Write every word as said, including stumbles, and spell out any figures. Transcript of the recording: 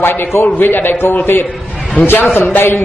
វាយដេគោល វាចអដេគោលទៀត។ អញ្ចឹងសំដី។